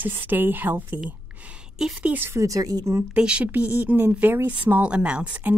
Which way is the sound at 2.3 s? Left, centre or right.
Right.